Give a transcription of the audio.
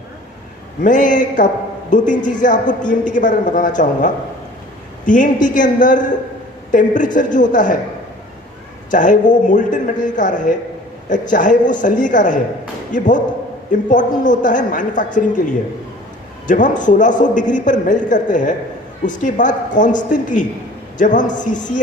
मैं दो तीन चीज़ें आपको टीएमटी के बारे में बताना चाहूँगा। टीएमटी के अंदर टेम्परेचर जो होता है, चाहे वो मोल्टन मेटल का रहे या चाहे वो सलिए का रहे, ये बहुत इंपॉर्टेंट होता है मैन्युफैक्चरिंग के लिए। जब हम 1600 डिग्री पर मेल्ट करते हैं, उसके बाद कॉन्स्टेंटली जब हम सीसीएल।